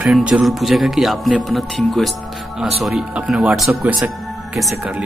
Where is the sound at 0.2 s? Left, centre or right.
Centre.